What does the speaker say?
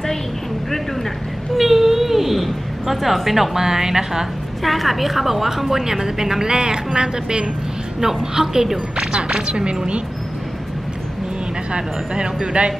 เจ้าหญิงแห่งฤดูหนาว นี่ ก็จะเป็นดอกไม้นะคะ ใช่ค่ะพี่เขาบอกว่าข้างบนเนี่ยมันจะเป็นน้ำแร่ข้างล่างจะเป็นนมฮอกไกโด ก็จะเป็นเมนูนี้ นี่นะคะเดี๋ยวเราจะให้น้องฟิวได้